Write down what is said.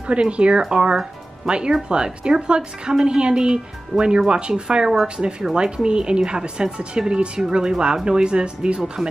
Put in here are my earplugs. Earplugs come in handy when you're watching fireworks, and if you're like me and you have a sensitivity to really loud noises, these will come in.